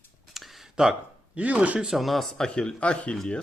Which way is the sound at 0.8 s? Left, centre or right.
Centre.